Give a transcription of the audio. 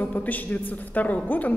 По 1902 год он